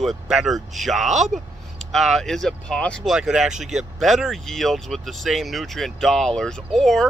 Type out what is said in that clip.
A better job? Is it possible I could actually get better yields with the same nutrient dollars, or